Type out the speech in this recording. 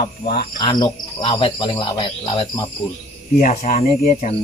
Apa? Anuk lawet paling lawet, lawet mabur. Biasanya ki jam.